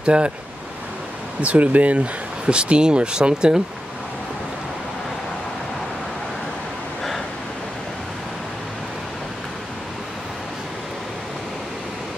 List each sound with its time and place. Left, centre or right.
0.0 s speech: right
1.4 s speech: right